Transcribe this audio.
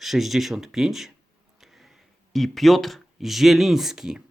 65 i Piotr Zieliński.